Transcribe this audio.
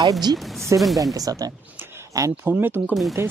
5G 7 band के साथ है। एंड फ़ोन में तुमको मिलते हैं।